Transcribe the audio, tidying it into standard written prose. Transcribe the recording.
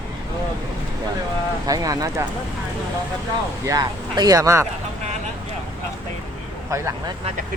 ใช้งานน่าจะยาก เตี้ยมาก ถอยหลังน่าจะขึ้น